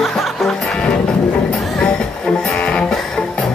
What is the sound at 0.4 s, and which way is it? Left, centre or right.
Music, centre.